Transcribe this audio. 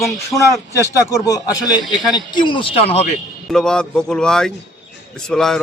এবং শোনার চেষ্টা করব আসলে এখানে কি অনুষ্ঠান হবে। ধন্যবাদ বকুল ভাই। বিসমিল্লাহির।